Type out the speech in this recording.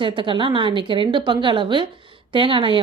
சேர்த்துக்கலாம். நான் இன்றைக்கி 2 பங்கு அளவு தேங்காய் எண்ணெயை.